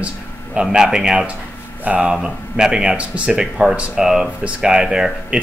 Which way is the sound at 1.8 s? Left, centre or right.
Right.